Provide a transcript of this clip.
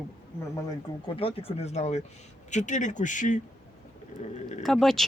Маленькому квадратику не знали. Чотири кущі. Кабачки.